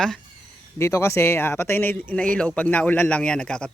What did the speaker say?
Dito kasi patay na ilog, pag naulan lang yan.